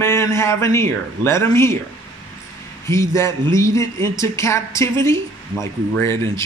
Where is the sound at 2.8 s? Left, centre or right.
Centre.